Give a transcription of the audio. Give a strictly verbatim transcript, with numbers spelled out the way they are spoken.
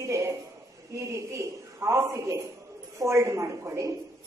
ಸೀರೆ ಈ ರೀತಿ ಹಾಫಿಗೆ ಫೋಲ್ಡ್ ಮಾಡ್ಕೊಳ್ಳಿ.